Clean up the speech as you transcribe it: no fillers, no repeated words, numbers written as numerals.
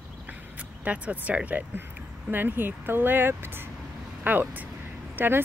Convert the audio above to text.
That's what started it. And then he flipped out. Dennis.